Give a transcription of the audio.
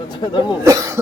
ধর্ম।